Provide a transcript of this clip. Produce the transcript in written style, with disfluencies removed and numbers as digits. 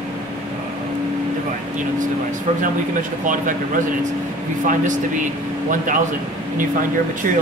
device, this device. For example, you can measure the quality factor of resonance. If you find this to be 1,000 and you find your material